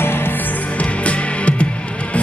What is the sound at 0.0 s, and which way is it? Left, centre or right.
Music, left.